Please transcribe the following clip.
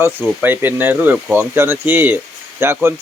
าสู่ไปเป็นในรูปแบบของเจ้าหน้าที่ จากคน